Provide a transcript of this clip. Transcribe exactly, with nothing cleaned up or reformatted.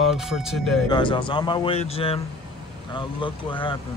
For today. Guys, I was on my way to gym. Now look what happened.